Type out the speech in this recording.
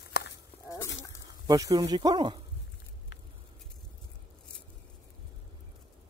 Başka örümcek var mı?